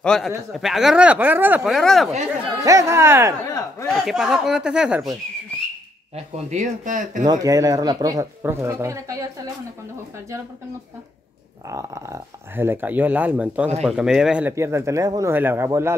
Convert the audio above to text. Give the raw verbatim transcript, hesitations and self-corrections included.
Ahora, agarra rueda, agarra rueda, agarra rueda, pues. ¡César! ¿Qué pasó con este César, pues? Está escondido, está detrás. No, que ahí le agarró la próstata. Creo que le cayó el teléfono cuando Oscar ya porque no está. Ah, se le cayó el alma entonces, porque media vez se le pierde el teléfono, se le acabó el alma.